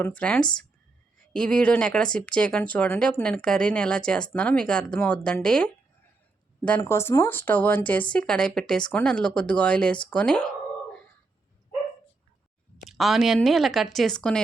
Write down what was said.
Friends, ఈ వీడియోని ఎక్కడ స్కిప్ చేయకుండా చూడండి. అప్పుడు నేను కర్రీని ఎలా చేస్తున్నానో మీకు అర్థమవుద్దండి. దానికోసము స్టవ్ ఆన్ చేసి కడాయి పెట్టేసుకోండి. అందులో కొద్దిగా ఆయిల్ వేసుకొని ఆనియన్ని ఇలా కట్ చేసుకొని.